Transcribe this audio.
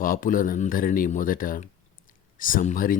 పాపులనందరినీ మొదట సంహరి.